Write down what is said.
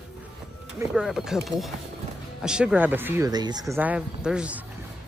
Let me grab a couple. I should grab a few of these because there's